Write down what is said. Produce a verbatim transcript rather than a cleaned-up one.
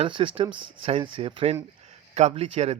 ন্যানোসিস্টেমস সায়েন্সে ফ্রেন্ড কাবলি চেয়ারের।